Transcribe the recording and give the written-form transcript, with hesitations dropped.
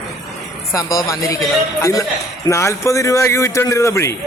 സംഭവം വന്നിരിക്കുന്നത്. 40 രൂപയ്ക്ക് വിറ്റോണ്ടിരുന്നപ്പോഴേ.